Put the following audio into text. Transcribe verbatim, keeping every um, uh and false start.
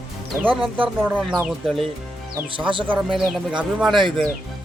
ತದನಂತರ ನೋಡೋಣ ನಾವು ಅಂತೇಳಿ. ನಮ್ಮ ಶಾಸಕರ ಮೇಲೆ ನಮಗೆ ಅಭಿಮಾನ ಇದೆ.